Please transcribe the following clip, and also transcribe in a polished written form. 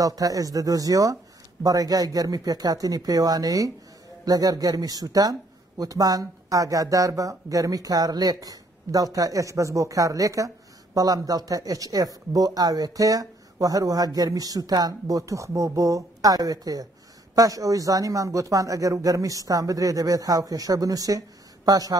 Delta H دەدۆزیەوە بە ڕێگای گەرمی پێکهاتنی پێوانەیی لەگەر گەرمی سووتان. وتمان ئاگادار بە گەرمی کارلێک delta H بەس بۆ کارلێکە، بەڵام delta HF بۆ ئاوێتەیە و هەروەها گەرمی سووتان بۆ توخم و بۆ ئاوێتەیە. پاش ئەوەی زانیمان گوتمان ئەگەر گەرمی سووتان بدرێ دەبێت هاوکێشە بنووسێ. پاش.